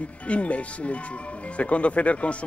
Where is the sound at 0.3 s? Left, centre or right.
Left.